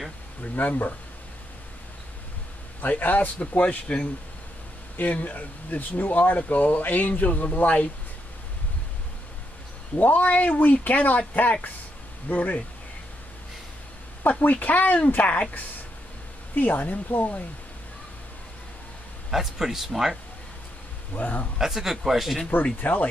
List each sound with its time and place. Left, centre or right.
0.4 s speech: left
2.8 s speech: left
3.3 s speech: left
4.9 s speech: left
9.9 s speech: left
14.4 s speech: left
16.5 s speech: left
19.3 s speech: centre
21.1 s speech: left
21.5 s speech: centre
22.8 s speech: left